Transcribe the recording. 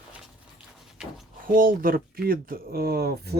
Холдер під.